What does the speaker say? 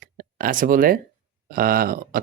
আছে বলে।